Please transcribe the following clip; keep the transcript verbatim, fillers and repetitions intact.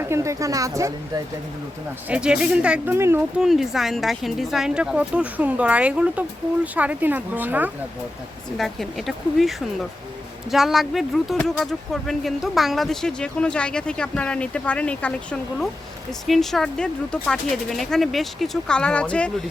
কিন্তু এখানে আছে। এটা কিন্তু নতুন আসছে। এই যে এটা কিন্তু একদমই নতুন ডিজাইন, দেখেন ডিজাইনটা কত সুন্দর। আর এগুলো তো ফুল সাড়ে তিন হাত বহর না? সাড়ে তিন হাত বহর থাকতেছে। দেখেন এটা খুবই সুন্দর। যার লাগবে দ্রুত যোগাযোগ করবেন, কিন্তু বাংলাদেশের যে কোনো জায়গা থেকে আপনারা নিতে পারেন এই কালেকশনগুলো। স্ক্রিনশট দিয়ে দ্রুত পাঠিয়ে দিবেন। এখানে বেশ কিছু কালার আছে। অনেকগুলো।